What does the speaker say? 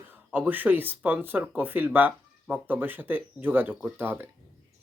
অবশ্যই স্পন্সর, কফিল বা মক্তবের সাথে যোগাযোগ করতে হবে।